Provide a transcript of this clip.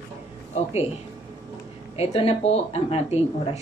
Okay. Ito na po ang ating orasyon.